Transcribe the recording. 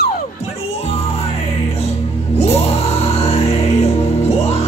But why? Why? Why?